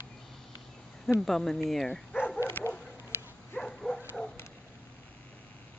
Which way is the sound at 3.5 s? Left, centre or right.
Centre.